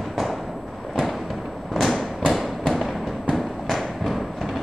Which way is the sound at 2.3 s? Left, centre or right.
Centre.